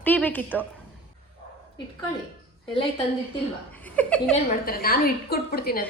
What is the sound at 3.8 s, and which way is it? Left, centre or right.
Speech, centre.